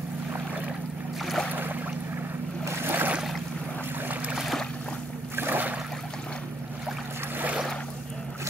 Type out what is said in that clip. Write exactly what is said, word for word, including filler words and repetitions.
(no speech)